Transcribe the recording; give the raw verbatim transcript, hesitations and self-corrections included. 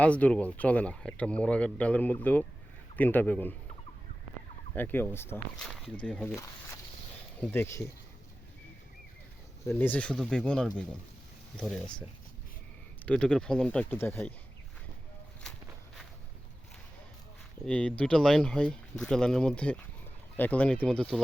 গাছ দুর্বল, চলে না। একটা মরা ডালের মধ্যেও তিনটা বেগুন, একই অবস্থা। যদি এভাবে দেখি, নিচে শুধু বেগুন আর বেগুন ধরে আছে। তো এটুকুর ফলনটা একটু দেখাই। এই দুইটা লাইন হয়, দুইটা লাইনের মধ্যে এক লাইন ইতিমধ্যে তোলা।